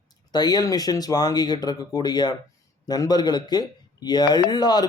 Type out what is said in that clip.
தையல் மிஷின்ஸ் வாங்கிக்கிட்டு இருக்கக்கூடிய நண்பர்களுக்கு எல்லாருக்கும்.